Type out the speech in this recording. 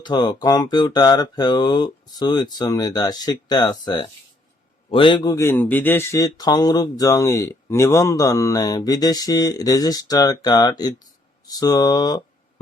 Computer 배울 수 있습니다. শিখতে আছে। 외국인 বিদেশি, 등록증이 নিবন্ধন, বিদেশি রেজিস্টার কার্ড।